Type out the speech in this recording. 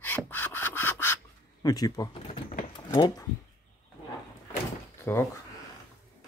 Ну, типа. Оп. Так.